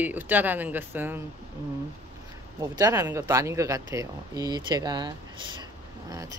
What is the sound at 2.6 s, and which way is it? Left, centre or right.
Speech, centre.